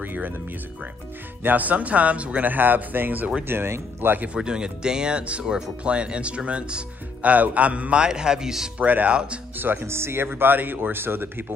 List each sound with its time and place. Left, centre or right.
0.0 s speech: right
1.4 s speech: right
3.4 s speech: right
4.4 s speech: centre
8.7 s speech: right
9.6 s speech: right